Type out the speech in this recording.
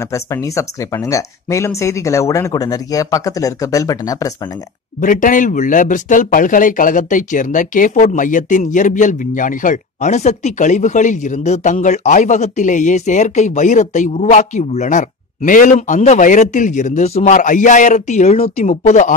Press பண்ணி subscribe பண்ணுங்க. மேலும் செய்திகளை உடனுக்குடன் அறிய பக்கத்துல இருக்க பெல் பட்டனை பிரஸ் பண்ணுங்க. பிரிட்டனில் உள்ள பிரிஸ்டல் பல்கலைக்கழகத்தைச் சேர்ந்த கேஃபோர்ட் மையத்தின் இயற்பியல் விஞ்ஞானிகள் அணுசக்தி கழிவுகளில் இருந்து தங்கள் ஆய்வகத்திலேயே செயற்கை வைரத்தை உருவாக்கியுள்ளனர். மேலும் அந்த வைரத்தில் இருந்து சுமார் 5730